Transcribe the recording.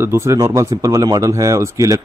दूसरे normal simple वाले model हैं उसकी।